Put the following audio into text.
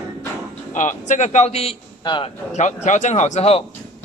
啊，这个高低啊调整好之后。